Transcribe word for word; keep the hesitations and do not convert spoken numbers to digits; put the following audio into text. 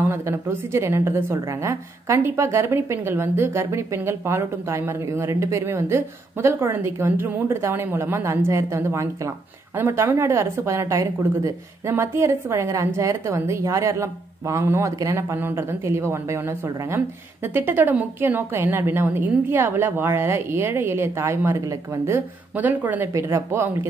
அதுக்கான ப்ரொசீஜர் என்னன்றதை சொல்றாங்க. கண்டிப்பா கர்ப்பிணி பெண்கள் வந்து கர்ப்பிணி பெண்கள், பாலூட்டும் தாய்மார்கள் இவங்க ரெண்டு பேருமே வந்து முதல் குழந்தைக்கு வந்து மூன்று தவணை மூலமா அந்த அஞ்சாயிரத்தை வந்து வாங்கிக்கலாம். அது மாதிரி தமிழ்நாடு அரசு பதினெட்டாயிரம் கொடுக்குது. இந்த மத்திய அரசு வழங்குற அஞ்சாயிரத்தை வந்து யார் யாரெல்லாம் வாங்கணும், அதுக்கு என்னென்ன பண்ணணுன்றது வந்து தெளிவாக ஒன் பை ஒன்னு சொல்றாங்க. இந்த திட்டத்தோட முக்கிய நோக்கம் என்ன அப்படின்னா வந்து இந்தியாவில் வாழற ஏழை எளிய தாய்மார்களுக்கு வந்து முதல் குழந்தை பெறுறப்போ அவங்களுக்கு